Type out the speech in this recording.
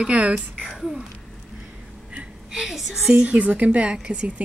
It goes. Cool. That is awesome. See, he's looking back because he thinks.